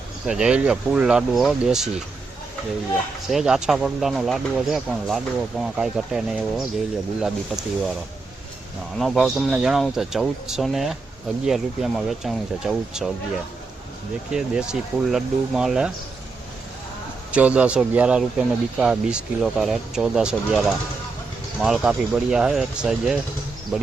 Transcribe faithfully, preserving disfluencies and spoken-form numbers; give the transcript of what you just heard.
તો જોઈ લ્યો, ફૂલ લાડવો દેશી, જોઈ લ્યો. સેજ આછા પડદાનો લાડવો છે, પણ લાડવો પણ કાંઈ ઘટે નહીં એવો. જોઈ લ્યો, ગુલાબી પત્તીવાળો. આનો ભાવ તમને જણાવું તો ચૌદસો ને અગિયાર રૂપિયામાં વેચાણું છે, ચૌદસો અગિયાર. देखिए, देसी फूल लड्डू माल है, चौदह सौ ग्यारह रुपये में बिका है। बीस किलो का रेट चौदह सौ ग्यारह। माल काफ़ी बढ़िया है, एक साइज है।